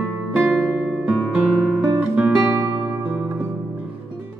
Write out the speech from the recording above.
(no speech)